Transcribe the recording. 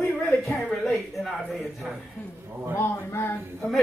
We really can't relate in our day and time. Come on, amen.